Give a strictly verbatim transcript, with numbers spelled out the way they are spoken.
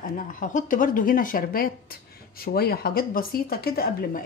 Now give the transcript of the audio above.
أنا هحط برضو هنا شربات شوية، حاجات بسيطة كده قبل ما.